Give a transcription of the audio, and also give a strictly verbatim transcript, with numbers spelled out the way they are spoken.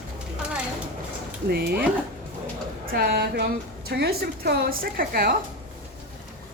하나요? 네. 자, 그럼 정현 씨부터 시작할까요?